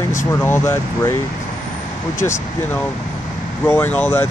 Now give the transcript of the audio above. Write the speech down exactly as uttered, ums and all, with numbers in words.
Things weren't all that great. We're just, you know, growing all that.